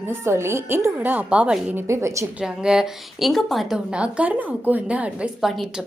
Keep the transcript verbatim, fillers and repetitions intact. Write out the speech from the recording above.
சொல்லி இந்துவோட அப்பா வழி அனுப்பி வச்சிட்றாங்க. இங்கே பார்த்தோம்னா கருணாவுக்கும் வந்து அட்வைஸ் பண்ணிட்டு.